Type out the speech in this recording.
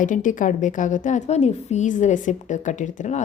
Identity card ಬೇಕಾಗುತ್ತೆ, ಅಥವಾ ನೀವು ಫೀಸ್ ರೆಸಿಪ್ಟ್ ಕಟ್ಟಿರ್ತೀರಲ್ಲ.